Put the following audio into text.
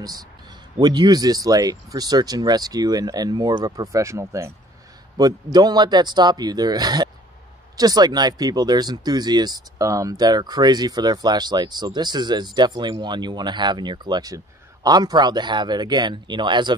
Would use this light for search and rescue and more of a professional thing. But don't let that stop you. There, just like knife people, there's enthusiasts that are crazy for their flashlights. So this is definitely one you want to have in your collection. I'm proud to have it. Again, you know, as a